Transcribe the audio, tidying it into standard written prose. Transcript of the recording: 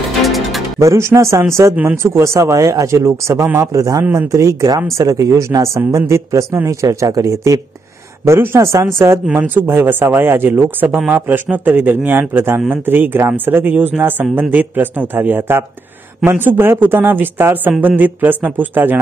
ભરૂચના સાંસદ મનસુખ વસાવાએ આજે લોકસભામાં પ્રધાનમંત્રી ગ્રામ સડક યોજના સંબંધિત પ્રશ્નોની ચર્ચા કરી હતી. ભરૂચના સાંસદ મનસુખભાઈ વસાવાએ આજે લોકસભામાં પ્રશ્નોત્તરી દરમિયાન પ્રધાનમંત્રી ગ્રામ સડક યોજના સંબંધિત પ્રશ્નો ઉઠાવ્યા હતા. મનસુખભાઈએ પોતાના વિસ્તાર સંબંધિત પ્રશ્ન પૂછતા.